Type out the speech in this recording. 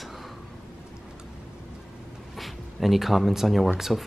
Any comments on your work so far?